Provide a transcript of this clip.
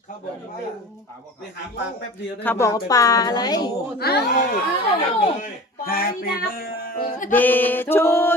เขาบอกว่า ไปหาปลาแป๊บเดียวได้ เขาบอกว่าปลาอะไร Happy Day to